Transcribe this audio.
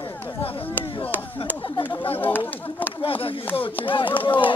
Guarda chì, oh, ci hè.